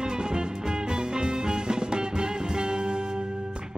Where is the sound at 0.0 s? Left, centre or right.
Right.